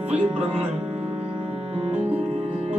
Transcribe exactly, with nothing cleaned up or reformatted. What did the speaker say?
Выбранным.